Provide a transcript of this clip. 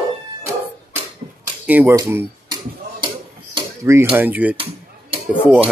Anywhere from 300 to 400.